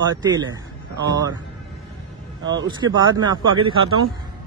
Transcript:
तेल है। और उसके बाद मैं आपको आगे दिखाता हूँ।